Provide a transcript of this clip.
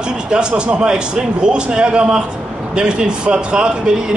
Natürlich das, was nochmal extrem großen Ärger macht, nämlich den Vertrag über die